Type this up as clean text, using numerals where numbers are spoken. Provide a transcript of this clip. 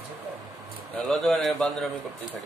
লজ্জা হয় না, বান্দরামি করতেই থাকে।